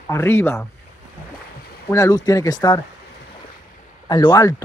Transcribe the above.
Arriba. Una luz tiene que estar en lo alto.